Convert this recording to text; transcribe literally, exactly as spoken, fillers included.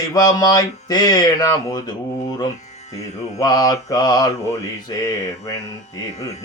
தெய்வமாய் தேனமுதூறும் திருவாக்கால் ஒளி சேர்வெண் திரு.